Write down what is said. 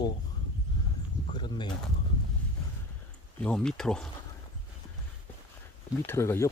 그렇네요. 요 밑으로가.